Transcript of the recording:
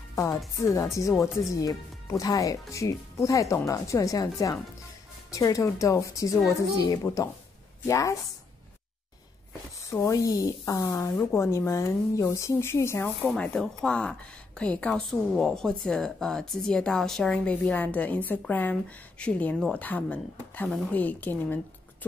字呢，其实我自己也不太懂了，就很像这样，Turtle Dove，其实我自己也不懂。Yes。所以啊，如果你们有兴趣想要购买的话，可以告诉我，或者直接到 Sharing Babyland 的 Instagram 去联络他们，他们会给你们。